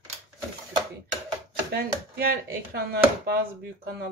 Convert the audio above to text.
Hiç değil. Ben diğer ekranlarda bazı büyük kanallar.